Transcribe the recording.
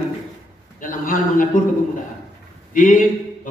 Dalam hal mengatur kepemudaan. Di.